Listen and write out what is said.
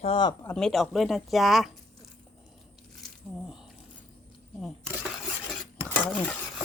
ชอบเอาเม็ดออกด้วยนะจ๊ะ ขอ